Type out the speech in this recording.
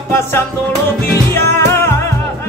Pasando los días.